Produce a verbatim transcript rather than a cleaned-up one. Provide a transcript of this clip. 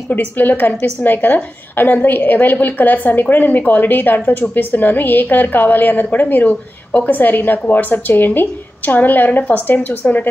మీకు డిస్ప్లేలో కనిపిస్తున్నాయి కదా. అండ్ అందులో అవైలబుల్ కలర్స్ అన్నీ కూడా నేను మీకు ఆల్రెడీ దాంట్లో చూపిస్తున్నాను. ఏ కలర్ కావాలి అన్నది కూడా మీరు ఒకసారి నాకు వాట్సాప్ చేయండి. ఛానల్ ఎవరైనా ఫస్ట్ టైం చూస్తున్నట్టయితే.